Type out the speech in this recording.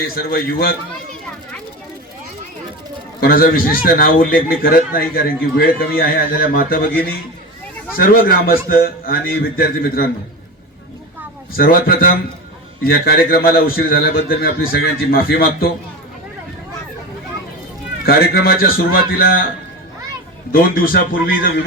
सर्व युवक, कोणाचा विशिष्ट नाव उल्लेख मी करत नाही कारण की वेळ कमी आहे. आलेल्या माता भगिनी, सर्व ग्रामस्थ आणि विद्यार्थी मित्रांनो, सर्वात प्रथम या कार्यक्रमाला उशीर झाल्याबद्दल मी आपली सगळ्यांची माफी मागतो. कार्यक्रमाच्या सुरुवातीला 2 दिवसापूर्वी जर.